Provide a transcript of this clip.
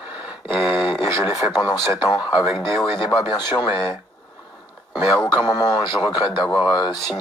Et je l'ai fait pendant 7 ans, avec des hauts et des bas bien sûr, mais à aucun moment je regrette d'avoir signé.